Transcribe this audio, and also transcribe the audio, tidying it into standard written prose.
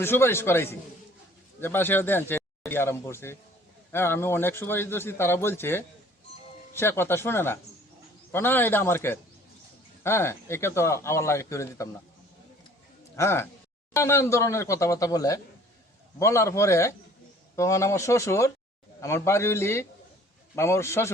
সুপারিশ করাইছি যে বাসিরা দেন আরাম করছে। হ্যাঁ, আমি অনেক সুপারিশ দিয়েছি, তারা বলছে সে কথা শুনে না, না এটা আমার ক্ষেত, হ্যাঁ একে তো আমার লাগে করে দিতাম না। হ্যাঁ, নানান ধরনের কথাবার্তা বলে। বলার পরে তখন আমার শ্বশুর, আমার বাড়িওয়ালি, আমার শ্বশুর।